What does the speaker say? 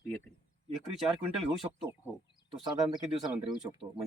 एकरी. एकरी 4 क्विंटल घेऊ शकतो? हो. तो साधारणतः किती दिवसानंतर येऊ शकतो? म्हणजे?